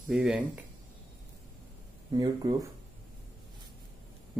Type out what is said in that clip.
B bank, mute group.